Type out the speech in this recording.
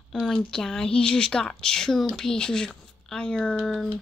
Oh my god, he just got 2 pieces of iron.